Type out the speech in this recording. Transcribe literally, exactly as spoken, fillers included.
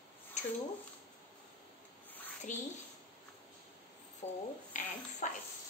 two, three, four and five.